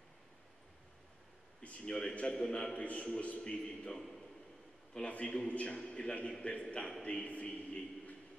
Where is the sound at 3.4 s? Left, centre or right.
Left.